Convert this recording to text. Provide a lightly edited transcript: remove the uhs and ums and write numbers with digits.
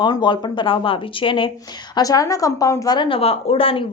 Wall પણ બનાવવામાં આવી છે અને આ શાળાના કમ્પાઉન્ડ દ્વારા નવા ઓરડાની.